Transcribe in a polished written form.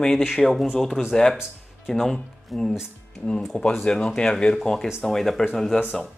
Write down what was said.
Também deixei alguns outros apps que não, como posso dizer, não tem a ver com a questão aí da personalização.